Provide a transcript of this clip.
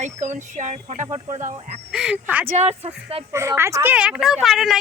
Like, comment, share ফটাফট করে দাও, 1000 সাবস্ক্রাইব করে দাও। আজকে একটাও পারে না।